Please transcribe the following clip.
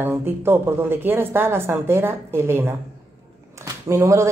En TikTok, por donde quiera está la Santera Elena. Mi número de